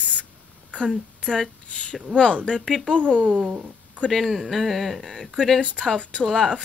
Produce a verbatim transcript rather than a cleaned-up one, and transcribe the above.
Contact well, the people who couldn't uh, couldn't stop to laugh.